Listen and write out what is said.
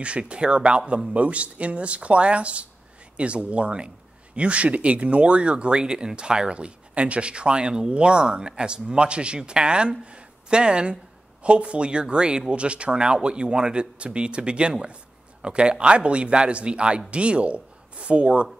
You should care about the most in this class is learning. You should ignore your grade entirely and just try and learn as much as you can. Then hopefully your grade will just turn out what you wanted it to be to begin with. Okay, I believe that is the ideal for